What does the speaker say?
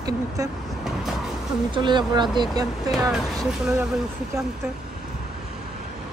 নিতে। আমি চলে যাবো রাদিয়াকে আনতে, আর সে চলে যাবে রুফিকে আনতে।